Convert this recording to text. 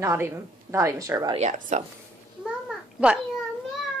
Not even sure about it yet. So, Mama, what?